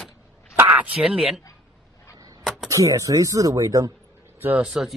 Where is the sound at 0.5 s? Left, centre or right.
Right.